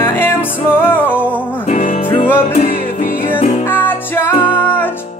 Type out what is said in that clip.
I am small. Through oblivion I charge.